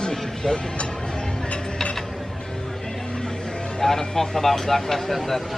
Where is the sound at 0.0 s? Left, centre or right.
Left.